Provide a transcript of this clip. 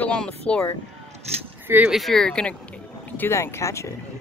Along the floor. If you're gonna do that and catch it.